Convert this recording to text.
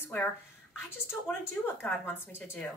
Where I just don't want to do what God wants me to do.